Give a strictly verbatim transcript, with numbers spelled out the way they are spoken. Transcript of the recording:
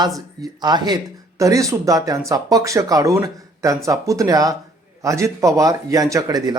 आज आहेत, तरीसुद्धा त्यांचा पक्ष काढून त्यांचा पुतण्या अजित पवार यांच्याकडे दिला.